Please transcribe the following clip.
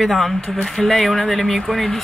Tanto, perché lei è una delle mie icone di